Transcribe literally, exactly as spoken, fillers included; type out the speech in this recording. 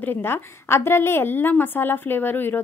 ಅದರಲ್ಲೇ ಎಲ್ಲ ಮಸಾಲ ಫ್ಲೇವರು ಇರೋ.